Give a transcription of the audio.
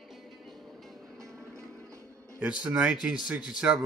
It's the 1967